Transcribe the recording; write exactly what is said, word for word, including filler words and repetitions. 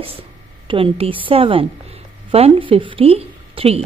Twenty seven, one fifty three.